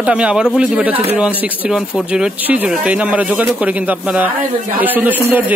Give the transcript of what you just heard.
আমি আবারও বলে দিব, এটা হচ্ছে 0163140 830। তো এই নাম্বারে যোগাযোগ করে কিন্তু আপনারা এই সুন্দর সুন্দর যে